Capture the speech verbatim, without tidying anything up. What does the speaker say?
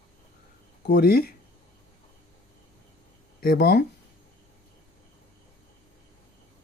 করি এবং।